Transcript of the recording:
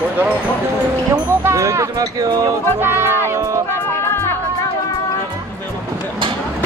용복아. 네, 여기까지만 할게요. 용복아, 용복아 잘 갔다.